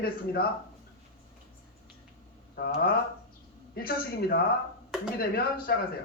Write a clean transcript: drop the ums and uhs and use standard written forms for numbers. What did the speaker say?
됐습니다. 자, 1차식입니다. 준비되면 시작하세요.